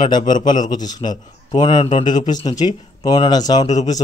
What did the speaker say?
70 రూపాయల వరకు తీసుకున్నారు. 220 రూపీస్ నుంచి 270 రూపీస్.